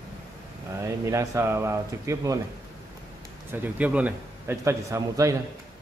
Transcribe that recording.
Đấy, mình đang sờ vào trực tiếp luôn này, sờ trực tiếp luôn này. Đây, chúng ta chỉ sờ một giây thôi.